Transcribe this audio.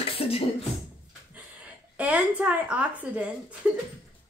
Antioxidant.